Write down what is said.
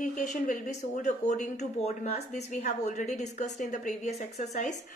Will be sold according to BODMAS. This we have already discussed in the previous exercise.